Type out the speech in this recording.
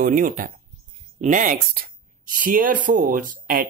Newton. Next, shear force at